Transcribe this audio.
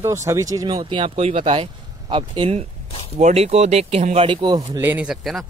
तो सभी चीज़ में होती है, आपको भी पता है। अब इन बॉडी को देख के हम गाड़ी को ले नहीं सकते ना।